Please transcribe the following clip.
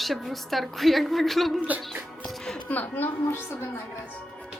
Się w lusterku, jak wyglądasz. No, możesz sobie nagrać.